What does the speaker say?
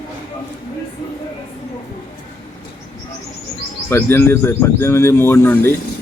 18/3 నుండి.